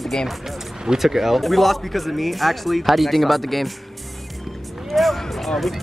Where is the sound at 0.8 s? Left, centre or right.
Centre.